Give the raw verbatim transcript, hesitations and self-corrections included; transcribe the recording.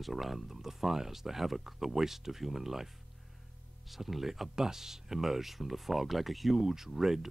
Around them, the fires, the havoc, the waste of human life. Suddenly a bus emerged from the fog like a huge red